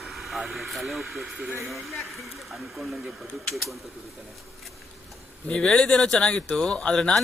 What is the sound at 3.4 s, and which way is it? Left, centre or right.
Speech, centre.